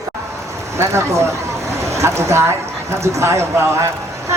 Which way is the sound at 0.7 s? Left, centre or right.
Right.